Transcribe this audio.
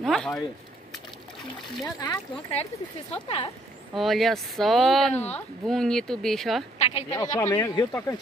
Ó. Ah, não acredito que se soltar. Olha só, bonito o bicho, ó. Tá aquele É o Flamengo, Rio Tocantins.